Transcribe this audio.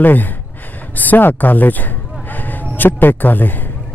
स्याह काले, चिट्टे काले।